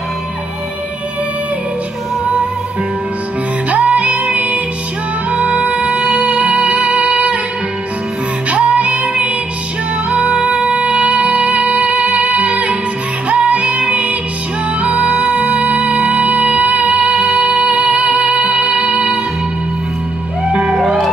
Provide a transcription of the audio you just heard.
I rejoice, I rejoice, I rejoice.